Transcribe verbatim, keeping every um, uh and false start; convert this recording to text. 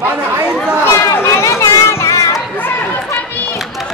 La la la la.